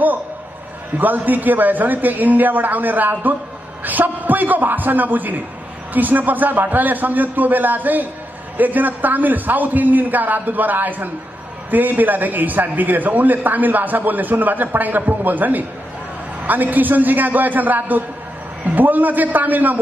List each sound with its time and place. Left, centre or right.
0.9 s a man's voice: right